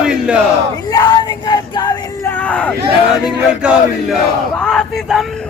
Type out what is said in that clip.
ഇല്ല. ഇല്ല, നിങ്ങൾക്കാവില്ല. ഇല്ല, നിങ്ങൾക്കാവില്ല. ഫാസിസം.